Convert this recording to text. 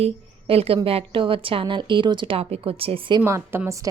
Welcome back to our channel. ఈరోజు topic వచ్చేసి మా అత్తమ్మ.